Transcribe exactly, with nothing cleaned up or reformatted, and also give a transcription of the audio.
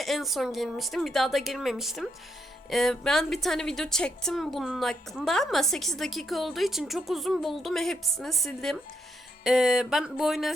En son girmiştim. Bir daha da girmemiştim. Ee, ben bir tane video çektim bunun hakkında ama sekiz dakika olduğu için çok uzun buldum ve hepsini sildim. Ee, ben bu oyuna